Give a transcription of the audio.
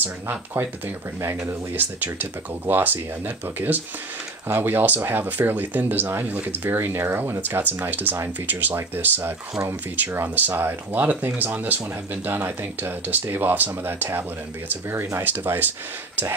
Or not quite the fingerprint magnet, at least, that your typical glossy netbook is. We also have a fairly thin design. You look, it's very narrow, and it's got some nice design features like this chrome feature on the side. A lot of things on this one have been done, I think, to stave off some of that tablet envy. It's a very nice device to